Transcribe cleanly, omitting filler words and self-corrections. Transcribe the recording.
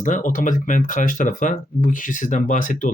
Otomatikman karşı tarafa bu kişi sizden bahsetti.